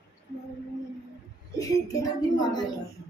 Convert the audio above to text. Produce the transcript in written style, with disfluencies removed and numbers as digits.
इतना दिमाग लगा।